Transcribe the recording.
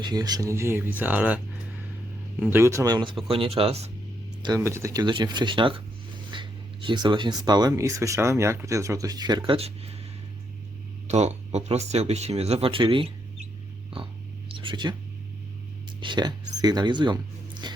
Się jeszcze nie dzieje, widzę, ale do jutra mają na spokojnie czas. Ten będzie taki widocznie wcześniak. Dzisiaj sobie właśnie spałem i słyszałem, jak tutaj zaczął coś ćwierkać. To po prostu jakbyście mnie zobaczyli. O, słyszycie? Się sygnalizują.